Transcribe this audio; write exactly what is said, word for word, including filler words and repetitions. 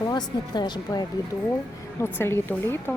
Класні теж Baby Doll. Ну, це літо-літо.